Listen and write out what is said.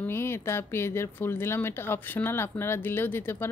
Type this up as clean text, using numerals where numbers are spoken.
আমি এটা পেঁয়াজের ফুল দিলাম, এটা অপশনাল, আপনারা দিলেও দিতে পারেন।